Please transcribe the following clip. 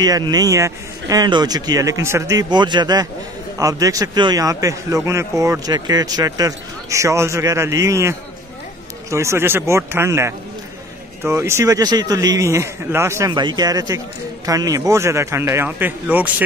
है नहीं है, एंड हो चुकी है, लेकिन सर्दी बहुत ज़्यादा है। आप देख सकते हो यहाँ पे लोगों ने coat, jacket, sweater, shawls वगैरह ली हुई हैं, तो इस वजह से बहुत ठंड है, तो इसी वजह से ही तो ली हुई है। लास्ट टाइम भाई कह रहे थे ठंड नहीं है, बहुत ज़्यादा ठंड है यहाँ पे। लोग।